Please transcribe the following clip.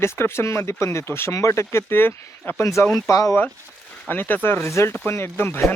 डिस्क्रिप्शनमध्ये पण देतो. 100% ते आपण जाऊन पाहावा आणि त्याचा रिझल्ट पण एकदम भयानक.